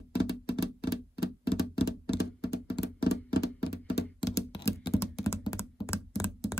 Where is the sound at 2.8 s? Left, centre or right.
Left.